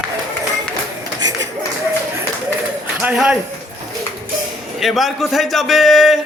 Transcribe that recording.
High high, এবার কোথায় যাবে?